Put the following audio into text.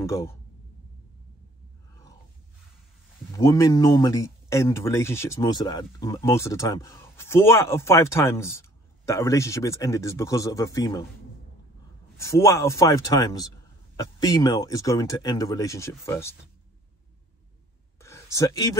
Go. Women normally end relationships most of the time. 4 out of 5 times that a relationship is ended is because of a female. 4 out of 5 times a female is going to end a relationship first. So even